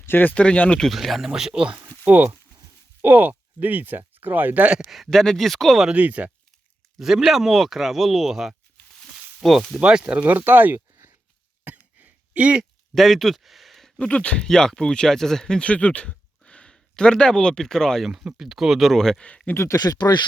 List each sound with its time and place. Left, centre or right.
0.0 s speech: left
0.4 s speech: left
0.8 s speech: centre
2.0 s speech: right
4.9 s speech: centre
5.9 s speech: right
7.0 s speech: centre
9.0 s a sound: centre
9.7 s speech: centre; by 10.8 s right
11.6 s throat clearing: right
12.9 s a sound: centre
14.0 s speech: centre
18.0 s speech: centre
19.5 s speech: left